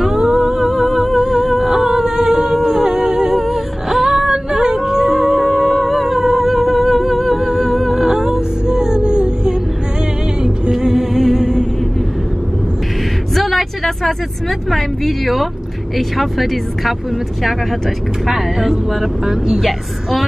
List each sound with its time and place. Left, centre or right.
0.2 s music: right
0.6 s music: centre
1.2 s humming: centre
3.3 s music: centre
4.5 s music: centre
5.4 s humming: centre
7.4 s music: centre; by 9.6 s right
10.7 s music: centre
13.3 s a sound: centre
14.7 s speech: centre
18.2 s speech: centre